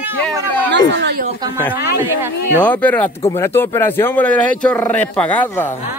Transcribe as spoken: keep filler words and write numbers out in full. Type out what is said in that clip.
No solo yo, camarón, no me dejas así. No, pero como era tu operación, vos la hubieras hecho repagada.